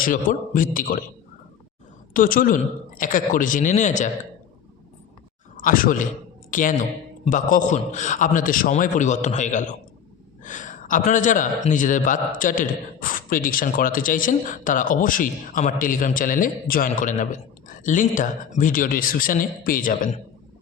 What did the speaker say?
ওপর ভিত্তি করে। তো চলুন এক এক করে জেনে নেওয়া যাক আসলে কেন বা কখন আপনাদের সময় পরিবর্তন হয়ে গেল। আপনারা যারা নিজেদের বার্থ চার্টের প্রেডিকশান করাতে চাইছেন, তারা অবশ্যই আমার টেলিগ্রাম চ্যানেলে জয়েন করে নেবেন। লিঙ্কটা ভিডিও ডিসক্রিপশানে পেয়ে যাবেন।